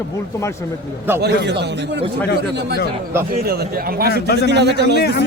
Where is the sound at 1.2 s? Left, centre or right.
Right.